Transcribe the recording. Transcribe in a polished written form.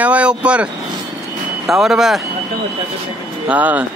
भाई ऊपर टावर पे। हाँ।